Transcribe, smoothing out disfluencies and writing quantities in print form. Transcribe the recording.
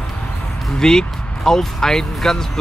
Weg auf ein ganz